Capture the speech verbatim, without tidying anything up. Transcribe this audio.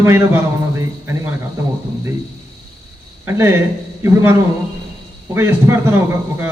బలం ఉన్నది అని మనకు అర్థమవుతుంది. అంటే ఇప్పుడు మనం ఒక ఇష్టపడుతున్నాం, ఒక ఒక.